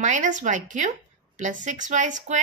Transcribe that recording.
Minus y cube plus 6y square.